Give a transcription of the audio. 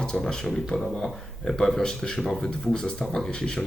Ona się mi podoba. Pojawiła się też chyba w dwóch zestawach, jeśli się